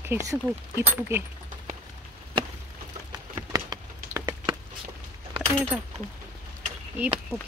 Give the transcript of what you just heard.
개수국 이쁘게 빨갛고 이쁘게.